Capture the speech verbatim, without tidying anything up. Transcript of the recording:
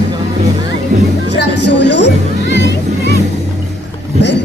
From Sulur.